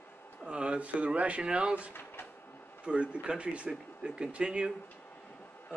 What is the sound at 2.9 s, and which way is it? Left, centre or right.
Speech, centre.